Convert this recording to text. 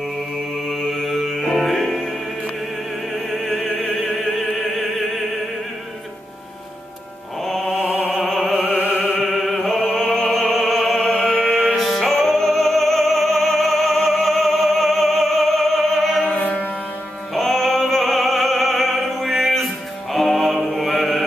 Live on her shores covered with cobwebs.